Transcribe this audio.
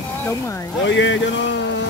Đúng rồi. Bơi ghe cho nó.